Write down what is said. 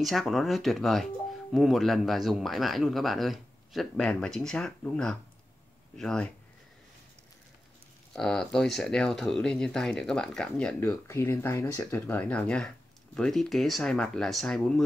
Chính xác của nó rất tuyệt vời. Mua một lần và dùng mãi mãi luôn các bạn ơi. Rất bền và chính xác, đúng nào? Rồi. Tôi sẽ đeo thử lên trên tay để các bạn cảm nhận được khi lên tay nó sẽ tuyệt vời nào nha. Với thiết kế size mặt là size 40.